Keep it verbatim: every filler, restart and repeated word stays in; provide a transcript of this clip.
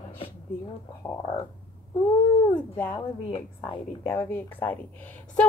Wash their car. Ooh, that would be exciting. That would be exciting. So